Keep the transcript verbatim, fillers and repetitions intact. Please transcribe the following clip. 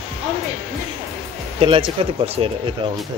त्यसलाई चाहिँ कति पर्छ यता आउनु त?